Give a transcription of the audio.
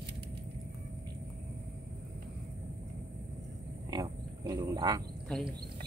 Thấy không? Cái đường đã. Thấy.